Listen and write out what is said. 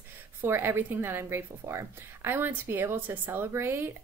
for everything that I'm grateful for. I want to be able to celebrate.